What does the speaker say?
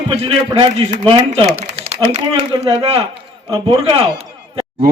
पचने पठारजी महंत अंकुळकर दादा बोरगाव.